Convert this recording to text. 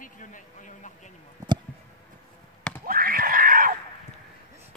Que Léonard gagne, moi.